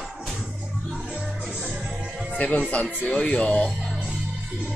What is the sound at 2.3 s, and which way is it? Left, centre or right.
Speech, left.